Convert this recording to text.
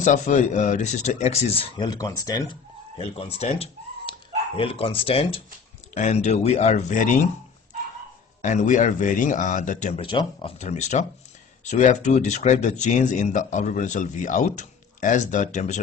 Of resistor X is held constant, and we are varying the temperature of the thermistor. So we have to describe the change in the output potential V out as the temperature.